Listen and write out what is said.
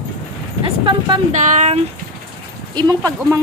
Nas pampamdang imong pag-umang.